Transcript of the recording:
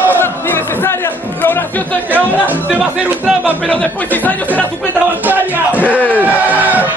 Innecesarias. Lo gracioso es que ahora te va a hacer un drama, pero después de 6 años será su cuenta bancaria.